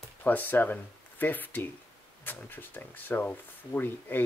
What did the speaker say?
Plus 7, 50. Interesting. So 48.